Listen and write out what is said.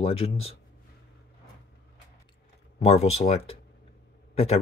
Legends. Marvel Select. Beta.